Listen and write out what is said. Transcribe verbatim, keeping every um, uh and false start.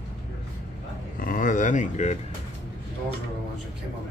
Oh, that ain't good. Those were the ones that came up.